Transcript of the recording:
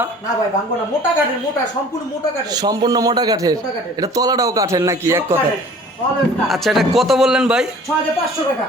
না ভাই, ভাঙবো না, মোটা কাঠের, মোটা, সম্পূর্ণ মোটা কাঠের। সম্পূর্ণ মোটা কাঠের। মোটা কাঠের। এটা তলাটাও কাঠের নাকি এক কথা? আচ্ছা, এটা কত বললেন ভাই? 6500 টাকা।